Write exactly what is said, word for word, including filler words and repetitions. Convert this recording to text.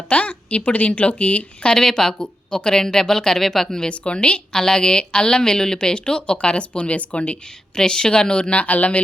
ఇప్పుడు దీంట్లోకి కరివేపాకు ఒక రెండు రెబ్బలు కరివేపాకును వేసుకోండి. అలాగే అల్లం వెల్లుల్లి పేస్టు ఒక అర స్పూన్ వేసుకోండి. ఫ్రెష్గా నూరిన అల్లం వెల్లుల్లి.